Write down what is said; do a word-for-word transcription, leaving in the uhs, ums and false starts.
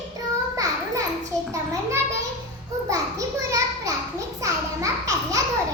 મિત્રો, મારું નામ છે તમન્નાબેન. હું બાંકીપુરા પ્રાથમિક શાળામાં પહેલા ધોરણ.